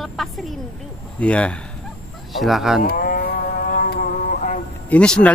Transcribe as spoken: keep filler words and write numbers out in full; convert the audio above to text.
Lepas rindu. Iya, silakan. Ini sendal.